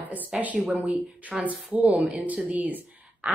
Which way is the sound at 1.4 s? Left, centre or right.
Right.